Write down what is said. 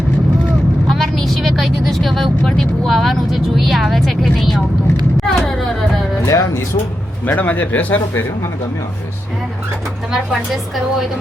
અમારે નિશિવે કહી દીધું છે કે હવે ઉપરથી ભૂ આવવાનું છે, જોઈએ આવે છે કે નહીં આવતું. લે નિશુ મેડમ, આજે ડ્રેસ સારો પહેર્યો, મને ગમ્યો આ ડ્રેસ. તમારે પરચેસ કરવો હોય તો.